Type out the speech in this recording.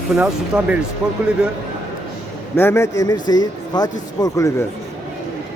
Pınar Sultanbeyli Spor Kulübü, Mehmet Emir Seyit Fatih Spor Kulübü.